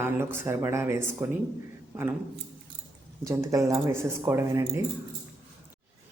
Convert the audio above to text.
దానిలోకి సరిపడా వేసుకొని మనం జంతికల్లా వేసేసుకోవడమేనండి.